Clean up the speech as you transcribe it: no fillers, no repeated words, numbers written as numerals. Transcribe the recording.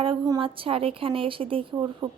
ঘুমাচ্ছে, আর এখানে এসে দেখি ওর।